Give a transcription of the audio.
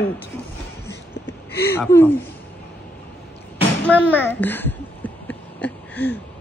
आप खाओ। मम्मा।